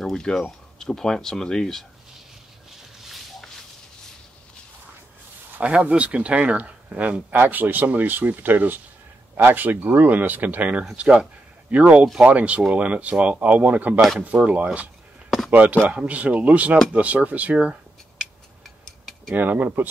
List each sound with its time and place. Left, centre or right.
0.1 s speech: centre
5.6 s speech: right
15.2 s a sound: centre
15.5 s speech: right
18.9 s cutlery: centre
19.3 s speech: right